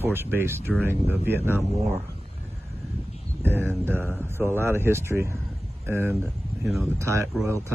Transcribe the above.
Force base during the Vietnam War. And so a lot of history, and you know, the Royal Thai.